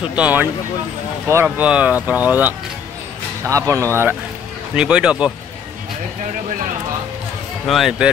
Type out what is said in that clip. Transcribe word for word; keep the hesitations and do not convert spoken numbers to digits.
சுத்தம் வண்டி போகிறப்போ அப்புறம் அவ்வளோதான், சாப்பிட்ணும் வேறு. நீ போயிட்டு வா போ. ஆ, இது பேர்.